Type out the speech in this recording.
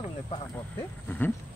On n'est pas avorté.